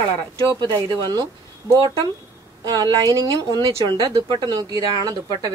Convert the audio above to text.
Colour top ഇതാ ഇത് വന്നു. ബോട്ടം ലൈനിങ്ങും ഒന്നിച്ചുണ്ട്. ദുപ്പട്ട നോക്കി, ഇതാണ് ദുപ്പട്ട.